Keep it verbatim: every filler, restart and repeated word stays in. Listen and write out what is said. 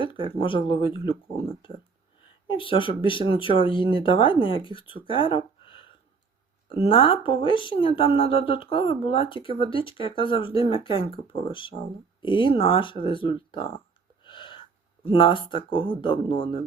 Як може вловити глюкометр. І все, щоб більше нічого їй не давати, ніяких цукерок. На повищення там на додаткове була тільки водичка, яка завжди м'якенько повишала. І наш результат. В нас такого давно не